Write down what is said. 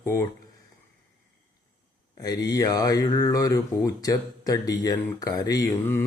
അരിയായുള്ളൊരു പൂച്ചത്തടിയൻ കരയുന്നു.